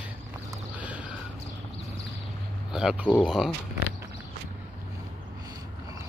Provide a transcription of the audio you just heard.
How cool, huh?